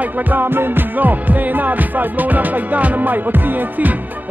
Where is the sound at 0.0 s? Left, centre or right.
Right.